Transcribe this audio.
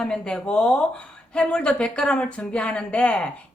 하면 되고, 해물도 100g을 준비하는데.